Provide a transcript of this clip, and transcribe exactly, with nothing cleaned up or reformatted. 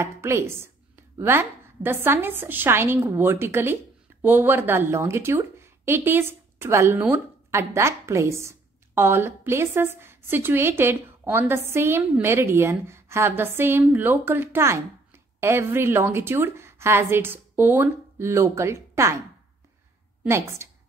Place. When the sun is shining vertically over the longitude, it is twelve noon at that place. All places situated on the same meridian have the same local time. Every longitude has its own local time. Next,